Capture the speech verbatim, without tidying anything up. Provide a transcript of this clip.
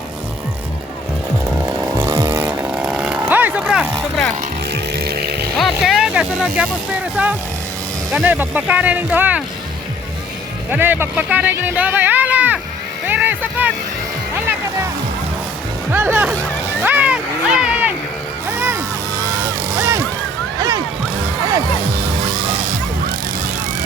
Ay, sobra, sobra. Okay, gasunod gyapon Perez oh. Kanay bakbakanay ning duha. Kanay bakbakanay kining duha bay. Ala! Perez sakot. Ala kada. Ala! Ay! Ay ay ay! Ay! Ay! Ay! Ay!